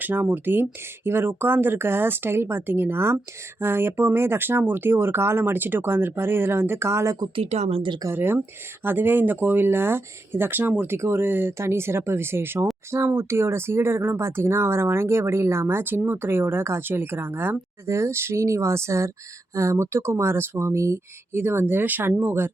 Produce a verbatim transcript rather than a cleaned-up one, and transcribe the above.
தட்சிணாமூர்த்தி. இவர் உட்கார்ந்துருக்க ஸ்டைல் பார்த்தீங்கன்னா, எப்போவுமே தட்சிணாமூர்த்தி ஒரு காலை மடிச்சுட்டு உட்காந்துருப்பாரு. இதில் வந்து காலை குத்திட்டு அமர்ந்திருக்காரு. அதுவே இந்த கோவிலில் தட்சிணாமூர்த்திக்கு ஒரு தனி சிறப்பு விசேஷம். தட்சிணாமூர்த்தியோட சீடர்களும் பார்த்தீங்கன்னா அவரை வணங்கியபடி இல்லாமல் சின்முத்திரையோட காட்சியளிக்கிறாங்க. இது ஸ்ரீனிவாசர், முத்துக்குமார சுவாமி, இது வந்து சண்முகர்.